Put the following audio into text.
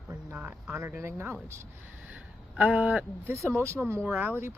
Were not honored and acknowledged. This emotional morality